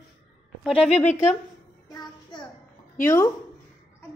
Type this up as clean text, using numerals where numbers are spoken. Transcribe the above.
What have you become? Doctor. You?